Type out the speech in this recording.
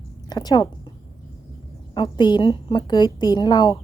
เขาชอบเอาตีนมาเกยตีนเรา